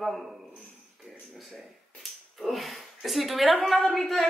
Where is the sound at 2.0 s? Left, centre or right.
Centre.